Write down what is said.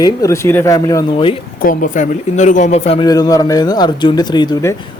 ഋഷിയുടെ family വന്നു പോയി, combo family. ഇന്നൊരു കോംബോ ഫാമിലി വരുമെന്ന് പറഞ്ഞിരുന്നു അർജുന്റെ, ശ്രീതുവിന്റെ.